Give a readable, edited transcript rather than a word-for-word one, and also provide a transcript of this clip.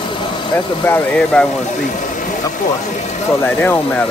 That's the battle everybody want to see. Of course. So like, they don't matter.